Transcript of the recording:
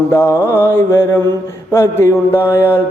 ഉണ്ടായി വരും. ഭക്തി ഉണ്ടായാൽ.